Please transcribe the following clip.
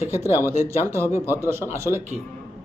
সেক্ষেত্রে আমাদের জানতে হবে ভদ্রাসন আসলে কী।